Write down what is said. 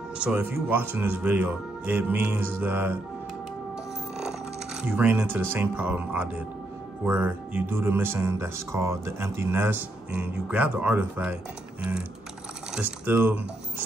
So if you're watching this video, it means that you ran into the same problem I did, where you do the mission that's called the Empty Nest and you grab the artifact and it's still